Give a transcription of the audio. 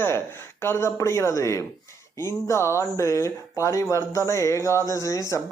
கருதப்படுகிறது. இந்த ஆண்டு பரிவர்த்தன ஏகாதசி.